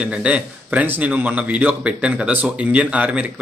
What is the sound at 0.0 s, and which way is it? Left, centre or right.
Speech, right.